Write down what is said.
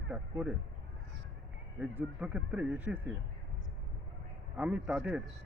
ত্যাগ করে এই যুদ্ধক্ষেত্রে এসেছে, আমি তাদের।